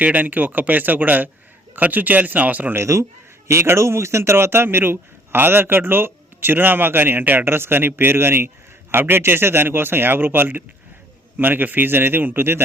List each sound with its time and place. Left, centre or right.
0.0 s speech: right
2.7 s speech: right